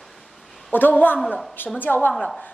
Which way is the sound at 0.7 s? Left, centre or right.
Left.